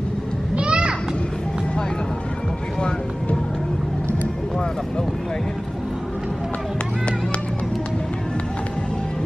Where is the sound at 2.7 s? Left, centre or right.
Left.